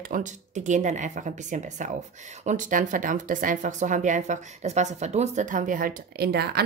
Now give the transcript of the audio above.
Und die gehen dann einfach ein bisschen besser auf. Und dann verdampft das einfach. So haben wir einfach das Wasser verdunstet, haben wir halt in der